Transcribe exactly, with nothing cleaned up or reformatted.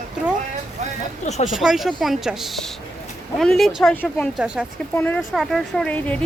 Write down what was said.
মাত্র মাত্র ছয়শো। ছয়শো পঞ্চাশ, অনলি ছয়শো পঞ্চাশ। আজকে পনেরোশো আঠারোশোর এই রেডি।